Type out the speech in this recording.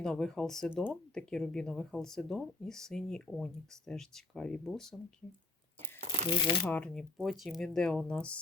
Рубіновий халцедон, такий рубіновий халцедон і синій онікс. Теж цікаві бусинки. Дуже гарні. Потім іде у нас